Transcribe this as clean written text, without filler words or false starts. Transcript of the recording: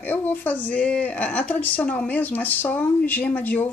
Eu vou fazer a tradicional mesmo, é só gema de ovo.